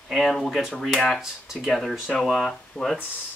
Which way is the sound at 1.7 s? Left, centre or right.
Centre.